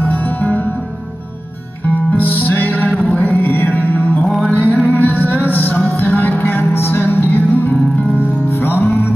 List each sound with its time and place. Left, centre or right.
0.0 s music: left
2.1 s music: left